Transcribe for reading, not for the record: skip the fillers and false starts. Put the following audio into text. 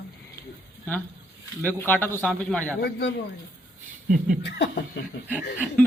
हाँ, मेरे को काटा तो सांप ही मार जाता।